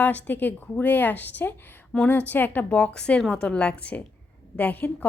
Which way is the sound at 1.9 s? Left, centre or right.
Centre.